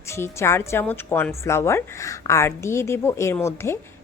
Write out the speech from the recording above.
4 চামচ কর্নফ্লাওয়ার, আর দিয়ে দেব এর মধ্যে